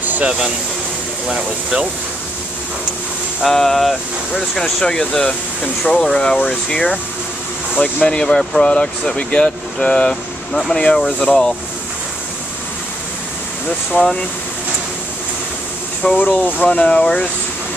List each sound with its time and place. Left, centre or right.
1.3 s speech: centre
3.4 s speech: centre
13.9 s speech: left
16.0 s speech: left